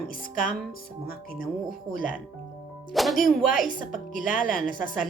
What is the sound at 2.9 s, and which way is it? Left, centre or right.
Speech, centre.